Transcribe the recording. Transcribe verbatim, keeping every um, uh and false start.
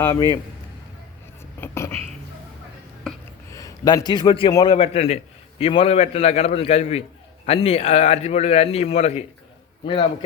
దాన్ని తీసుకొచ్చి ఈ మూలగా పెట్టండి, ఈ మూలగా పెట్టండి. ఆ గణపతిని కలిపి అన్నీ అరటిపళ్ళు అన్నీ ఈ మూలకి మీరు.